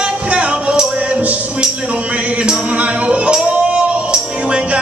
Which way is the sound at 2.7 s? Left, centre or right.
Right.